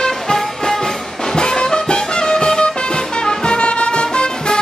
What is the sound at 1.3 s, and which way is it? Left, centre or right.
Music, left.